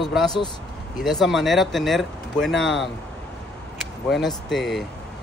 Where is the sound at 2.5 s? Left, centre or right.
Left.